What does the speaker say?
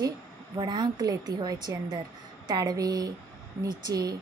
વળાંક લેતી હોય છે અંદર, તાળવે નીચે.